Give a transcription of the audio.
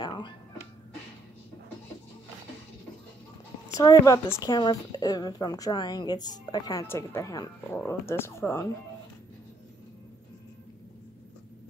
Now. Sorry about this camera if I'm trying. I can't take the handle of this phone.